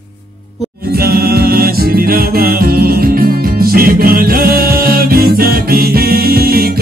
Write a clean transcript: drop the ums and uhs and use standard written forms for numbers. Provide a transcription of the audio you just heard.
Shibala.